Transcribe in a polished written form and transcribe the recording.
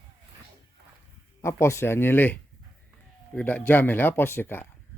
Aˉ paw shiˍ a nyi le. Uiˍ daꞈ jaˇ mehˍ leh aˉ paw shiˍ kaꞈ.